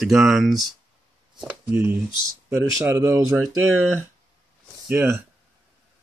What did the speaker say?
The guns. Yeah, better shot of those right there. Yeah.